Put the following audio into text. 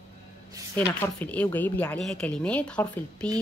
هنا حرف ال A وجايب لي عليها كلمات. حرف ال B.